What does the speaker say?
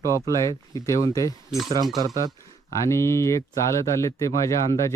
टॉपला आहेत, इथे येऊन ते विश्राम करतात. आणि एक चालत आले ते माझ्या अंदाजे.